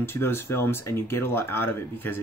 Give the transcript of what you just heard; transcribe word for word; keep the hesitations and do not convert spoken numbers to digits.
Into those films, and you get a lot out of it because